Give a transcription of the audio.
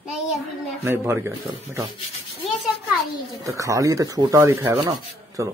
नहीं, अभी मैं नहीं भर गया, चलो बेटा। ये सब खा लीजिए। तो खा लिए तो छोटा लिखाएगा ना। चलो।